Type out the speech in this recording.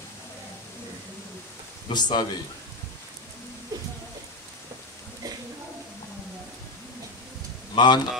Dusabe. Mana.